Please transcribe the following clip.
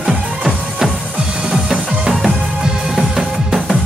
(no speech)